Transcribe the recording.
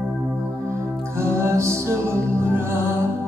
Ca să mă îmbrac.